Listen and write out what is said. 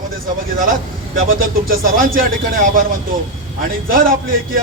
सहभागी झालात, त्याबद्दल तुमच्या सर्वांचे या ठिकाणी आभार मानतो. आणि जर आपली एकी